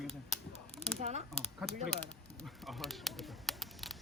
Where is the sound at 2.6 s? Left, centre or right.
Centre.